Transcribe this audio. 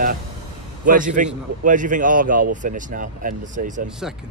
Yeah. Where do you think Argyle will finish now? End of the season. Second.